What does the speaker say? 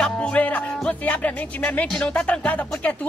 Capoeira, você abre a mente, minha mente não tá trancada, porque é tua.